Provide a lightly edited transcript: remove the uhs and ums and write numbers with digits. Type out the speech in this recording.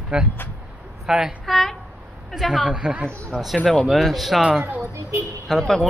来，嗨，嗨，大家好。啊，现在我们上他的办公。